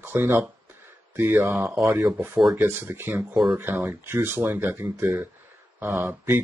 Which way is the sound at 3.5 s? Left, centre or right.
Right.